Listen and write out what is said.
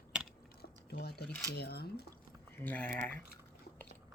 도와드릴게요. 네.